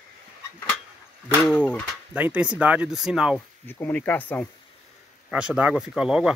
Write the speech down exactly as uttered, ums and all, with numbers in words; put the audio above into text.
Do, da intensidade do sinal de comunicação. A caixa d'água fica logo à